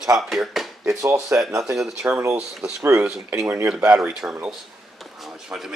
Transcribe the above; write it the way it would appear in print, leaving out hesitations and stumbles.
Top here. It's all set. Nothing of the terminals, the screws, anywhere near the battery terminals. I just wanted to make